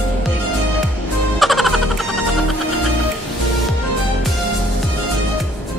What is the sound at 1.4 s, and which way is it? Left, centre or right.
Music, centre.